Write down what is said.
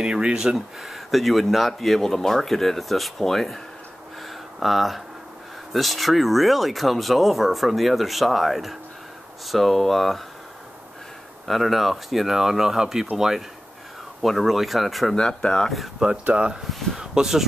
Any reason that you would not be able to market it at this point. This tree really comes over from the other side. So I don't know, I don't know how people might want to really kind of trim that back, but let's just